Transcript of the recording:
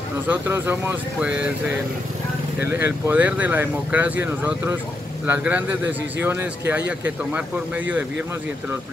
Nosotros somos pues el poder de la democracia. Nosotros las grandes decisiones que haya que tomar por medio de firmas y entre los